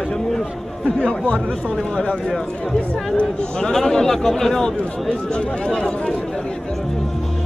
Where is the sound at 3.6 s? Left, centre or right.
Centre.